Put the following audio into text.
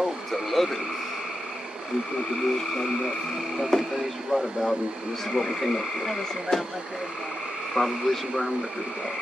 I love it. We country boys talking about country things to write about, and this is what we came up with. Probably some brown liquor involved. Probably some brown liquor involved.